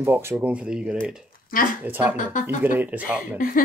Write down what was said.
Box, we're going for the Eager 8. It's happening. Eager 8 is happening.